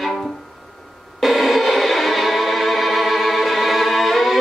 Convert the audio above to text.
(no speech)